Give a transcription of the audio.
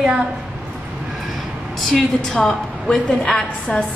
Up to the top with an access